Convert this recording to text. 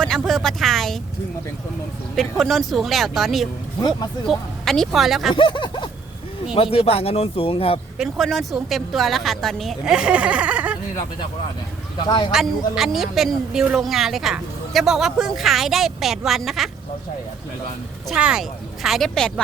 คนอำเภอประทาย ซึ่งมาเป็นคนโนนสูง เป็นคนโนนสูงแล้วตอนนี้ มาซื้อ อันนี้พอแล้วค่ะนี่ มาซื้อบ้านกันโนนสูงครับ เป็นคนโนนสูงเต็มตัวแล้วค่ะ ตอนนี้ นี่เราไปจากโคราชเนี่ย ใช่ครับ อันนี้เป็นดิวโรงงานเลยค่ะ จะบอกว่าเพิ่งขายได้ 8 วันนะคะ เราใช่ครับ 8 วัน ใช่ ขายได้ 8 วัน